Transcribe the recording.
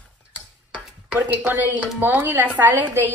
Porque con el limón y las sales de